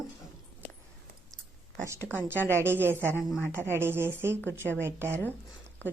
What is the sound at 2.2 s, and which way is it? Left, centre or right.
A woman's voice, right.